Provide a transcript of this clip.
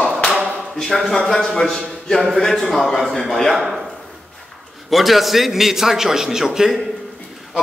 Ich kann nicht mal klatschen, weil ich hier eine Verletzung habe, ganz nebenbei, ja? Wollt ihr das sehen? Nee, zeige ich euch nicht, okay?